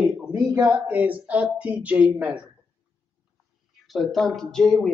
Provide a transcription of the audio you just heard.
omega is at tj measurable. So at time tj we